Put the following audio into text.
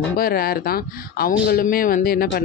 ரொம்ப ரேர் தான். அவங்களுமே வந்து என்ன.